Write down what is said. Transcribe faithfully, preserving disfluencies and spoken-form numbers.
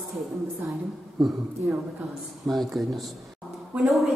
Taken beside him, mm-hmm. you know, because... My goodness. We know.